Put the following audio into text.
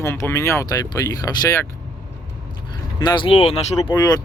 Поміняв та й поїхав. Ще як на зло, на шуруповерт.